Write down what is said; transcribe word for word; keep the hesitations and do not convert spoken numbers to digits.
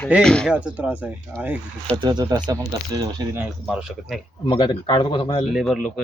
हे हे असं त्रास आहे आहे. कचऱ्याचा त्रास आपण कचऱ्याची औषधी नाही मारू शकत नाही. मग आता काढतो कसं आपण? लेबर लोक.